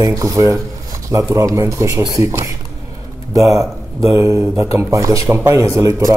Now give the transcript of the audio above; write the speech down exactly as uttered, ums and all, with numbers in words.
Tem que ver, naturalmente, com os reciclos da, da, da campanha, das campanhas eleitorais.